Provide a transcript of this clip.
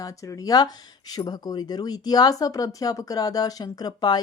ದಿನಾಚರಣೆಯ ಶುಭ ಕೋರಿದರು. ಇತಿಹಾಸ ಪ್ರಾಧ್ಯಾಪಕರಾದ ಶಂಕರಪ್ಪ.